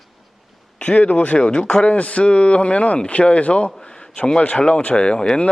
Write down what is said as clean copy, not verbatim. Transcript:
뒤에도 보세요. 뉴카렌스 하면은 기아에서 정말 잘 나온 차예요.